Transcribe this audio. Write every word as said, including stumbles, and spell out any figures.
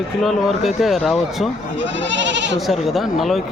కిలోల వరకు అయితే రావచ్చు. చూశారు కదా, నలభై.